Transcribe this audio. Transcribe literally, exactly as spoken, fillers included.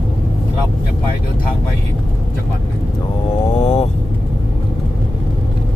เราจะไปเดินทางไปอีกจังหวัดหนึ่ง อ๋อ